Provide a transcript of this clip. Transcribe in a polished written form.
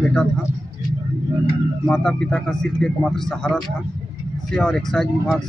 बेटा था, माता पिता का सिर्फ एकमात्र सहारा था से और एक्साइज विभाग।